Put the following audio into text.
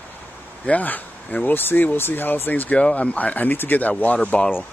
Yeah, and we'll see. We'll see how things go. I need to get that water bottle.